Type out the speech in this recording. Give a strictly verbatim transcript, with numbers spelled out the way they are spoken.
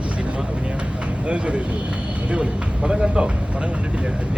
Cinema അഭിനയം. അത് ശരി ശരി. അടിപൊളി പടം കണ്ടോ? പടം കണ്ടിട്ടില്ല.